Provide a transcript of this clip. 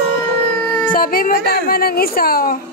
Sabi mo tama ng isa, oh.